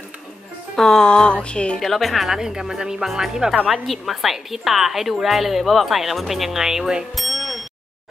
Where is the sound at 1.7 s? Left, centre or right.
Centre.